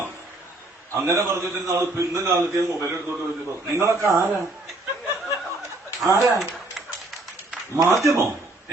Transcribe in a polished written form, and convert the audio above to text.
അങ്ങനെ പറഞ്ഞിട്ട് ആള് ഇന്ന് കാലത്ത് മൊബൈൽ എടുത്തോട്ട് ചോദിച്ചപ്പോ നിങ്ങളൊക്കെ ആരാ? ആരാ? മാധ്യമോ?